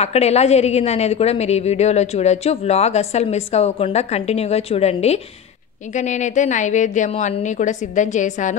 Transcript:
అక్కడ ఎలా జరిగింది అనేది కూడా మీరు ఈ వీడియోలో చూడొచ్చు. వ్లాగ్ అస్సలు మిస్ అవ్వకుండా కంటిన్యూగా చూడండి. ఇంకా నేనైతే నైవేద్యము అన్నీ కూడా సిద్ధం చేశాను.